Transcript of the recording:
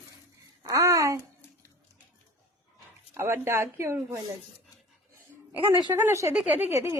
আয়। আবার ডাকি, ওর ভয় লাগে। এখানে সেখানে, সেদিকে, এদিকে এদিকে।